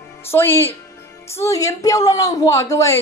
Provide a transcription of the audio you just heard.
所以资源不要乱乱花，各位。